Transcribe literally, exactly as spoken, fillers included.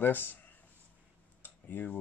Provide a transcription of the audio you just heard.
This, you.